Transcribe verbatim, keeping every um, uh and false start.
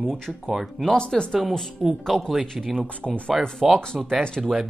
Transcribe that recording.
Multicore. Nós testamos o Calculate Linux com o Firefox no teste do Web.